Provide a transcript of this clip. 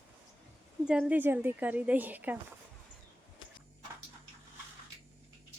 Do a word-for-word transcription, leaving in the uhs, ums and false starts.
જલ્દી જલ્દી કરી દઈએ કામ.